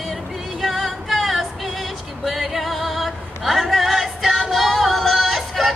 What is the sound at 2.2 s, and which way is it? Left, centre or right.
Female singing, centre.